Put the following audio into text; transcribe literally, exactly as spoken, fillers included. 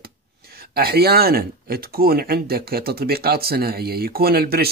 أحيانا تكون عندك تطبيقات صناعية يكون ال pressure.